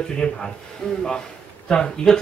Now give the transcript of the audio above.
椎间盘啊，这样一个。